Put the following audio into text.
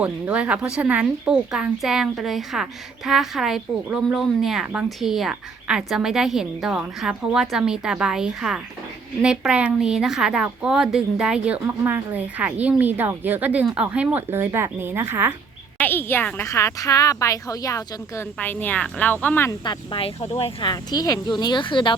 นด้วยค่ะ เพราะฉะนั้นปลูกกลางแจ้งไปเลยค่ะ ถ้าใครปลูกร่มๆเนี่ยบางทีอ่ะอาจจะไม่ได้เห็นดอกนะคะ เพราะว่าจะมีแต่ใบค่ะ ในแปลงนี้นะคะ ดาวก็ดึงได้เยอะมากๆเลยค่ะ ยิ่งมีดอกเยอะก็ดึงออกให้หมดเลยแบบนี้นะคะ และอีกอย่างนะคะ ถ้าใบเขายาวจนเกินไปเนี่ย เราก็หมั่นตัดใบเขาด้วยค่ะ ที่เห็นอยู่นี่ก็คือดาว